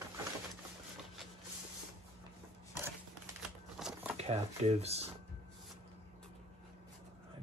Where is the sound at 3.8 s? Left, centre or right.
Centre.